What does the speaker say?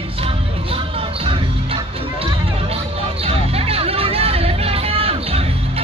Tất cả lùi ra để lấy flycam.